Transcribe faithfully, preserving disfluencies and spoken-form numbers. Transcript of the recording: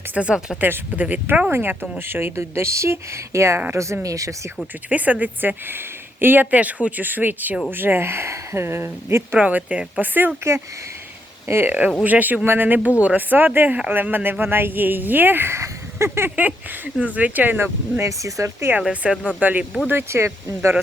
Післязавтра теж буде відправлення, тому що йдуть дощі. Я розумію, що всі хочуть висадитися. І я теж хочу швидше вже відправити посилки. Уже щоб в мене не було розсади, але в мене вона є і є. Ну, звичайно, не всі сорти, але все одно далі будуть.